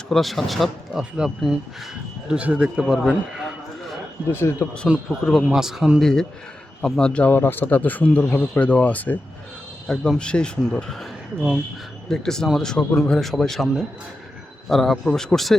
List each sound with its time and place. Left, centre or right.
0.1 s a man's voice: centre
2.3 s a man's voice: right; by 3.5 s centre
4.3 s speech: left
4.6 s speech: centre
5.0 s a man's voice: centre
5.5 s a man's voice: centre
6.0 s speech: centre
7.3 s speech: left
9.8 s speech: centre
11.3 s a man's voice: centre
12.0 s a man's voice: centre
14.7 s a man's voice: centre